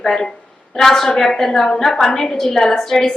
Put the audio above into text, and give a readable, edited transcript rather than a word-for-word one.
తెలిపారు. రాష్ట్ర వ్యాప్తంగా ఉన్న 12 జిల్లాల స్టడీ